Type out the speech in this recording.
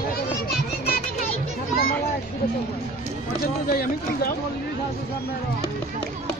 যাই আমি, তুমি যাও।